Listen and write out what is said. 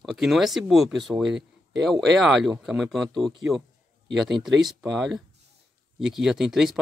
Aqui não é cebola, pessoal. É alho, ó, que a mãe plantou aqui, ó. E já tem 3 palhas. E aqui já tem 3 palhas.